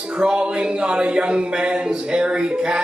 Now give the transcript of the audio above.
Crawling on a young man's hairy calf.